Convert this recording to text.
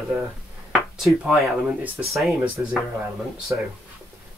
The 2 pi element is the same as the 0 element, so